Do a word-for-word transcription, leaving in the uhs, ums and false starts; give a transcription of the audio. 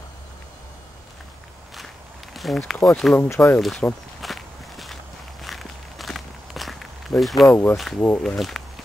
It's quite a long trail, this one, but it's well worth the walk round.